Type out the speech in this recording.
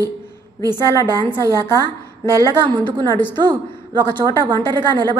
విశాల dance అయ్యాక మెల్లగా ముందుకు నడుస్తూ ఒకచోట ఒంటరిగా నిలబడి.